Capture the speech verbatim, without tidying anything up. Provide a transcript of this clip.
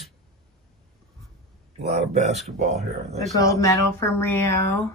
A lot of basketball here in this The gold house. Medal from Rio.